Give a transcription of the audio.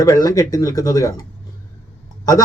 വെള്ളം കെട്ടി നിൽക്കുന്നത് കാണാം. അത്.